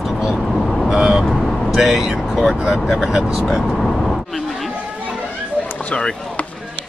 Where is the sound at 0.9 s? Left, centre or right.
Centre.